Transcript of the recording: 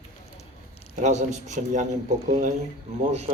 Razem z przemijaniem pokoleń może.